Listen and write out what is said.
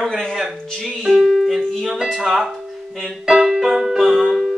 We're going to have G and E on the top, and bum, bum, bum.